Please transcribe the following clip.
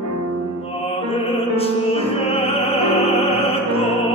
나는 주의.